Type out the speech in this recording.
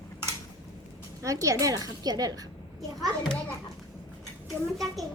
แล้วเกี่ยวด้วยเหรอครับ เกี่ยวด้วยเหรอครับ เดี๋ยวครับเดี๋ยวมันจะเก่ง